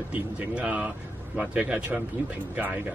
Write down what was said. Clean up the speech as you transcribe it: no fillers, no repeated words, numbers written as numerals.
電影啊，或者係唱片評界嘅。